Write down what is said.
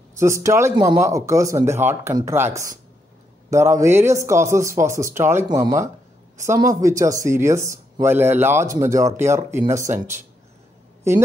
Systolic murmur occurs when the heart contracts. There are various causes for systolic murmur, some of which are serious, while a large majority are innocent.